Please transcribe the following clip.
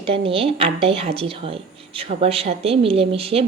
এটা নিয়ে আড্ডায় হাজির হয়, সবার সাথে মিলেমিশে।